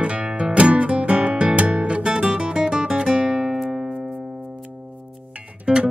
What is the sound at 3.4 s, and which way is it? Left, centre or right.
Music, centre.